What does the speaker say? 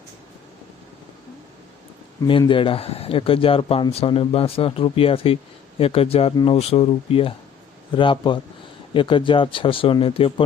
મેંદરડા 1562 રૂપિયાથી 1900 રૂપિયા. રાપર 1653.